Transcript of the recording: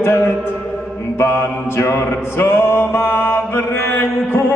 Bandzior, co ma w ręku.